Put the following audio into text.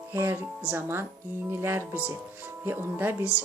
Her zaman enilär bizi. Ve onda biz